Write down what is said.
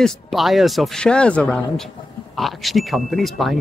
Buyers of shares around are actually companies buying